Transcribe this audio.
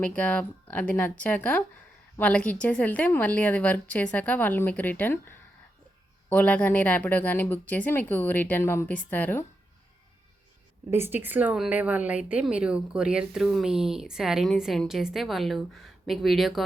మీకు అది నచ్చాక వాళ్ళకి ఇచ్చేసి వెళ్తే మళ్ళీ అది వర్క్ చేశాక వాళ్ళు మీకు రిటర్న్ ఓలా కానీ ర్యాపిడో కానీ బుక్ చేసి మీకు రిటర్న్ పంపిస్తారు. డిస్టిక్స్లో ఉండే వాళ్ళైతే మీరు కొరియర్ త్రూ మీ శారీని సెండ్ చేస్తే వాళ్ళు మీకు వీడియో కాల్.